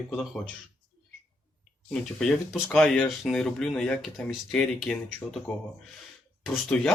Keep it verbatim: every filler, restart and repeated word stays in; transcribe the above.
Куди хочеш. Ну, типу, я відпускаю, я ж не роблю ніякі там істерики, нічого такого. Просто я.